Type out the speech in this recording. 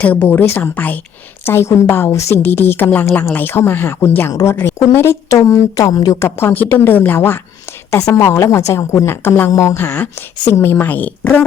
ทอร์โบด้วยซ้ำไป ใจคุณเบาสิ่งดีๆกำลังหลั่งไหลเข้ามาหาคุณอย่างรวดเร็ว คุณไม่ได้จมจ่อมอยู่กับความคิดเดิมๆแล้วอะแต่สมองและหัวใจของคุณอะกำลังมองหาสิ่งใหม่ๆ เรื่อง